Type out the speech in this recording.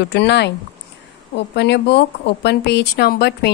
To 9. Open your book, open page number.